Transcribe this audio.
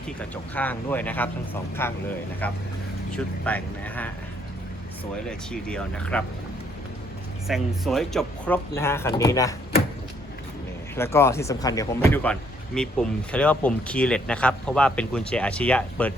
ที่กระจกข้างด้วยนะครับ ทั้งสองข้างเลยนะครับ ชุดแต่งนะฮะ สวยเลยทีเดียวนะครับ แต่งสวยจบครบนะฮะคันนี้นะ นี่แล้วก็ที่สำคัญเดี๋ยวผมให้ดูก่อน มีปุ่มเขาเรียกว่าปุ่ม keyless นะครับ เพราะว่าเป็นกุญแจอัจฉริยะเปิด